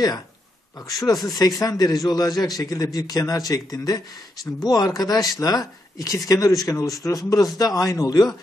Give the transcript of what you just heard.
Ya. Bak şurası 80 derece olacak şekilde bir kenar çektiğinde şimdi bu arkadaşla ikizkenar üçgen oluşturuyorsun. Burası da aynı oluyor.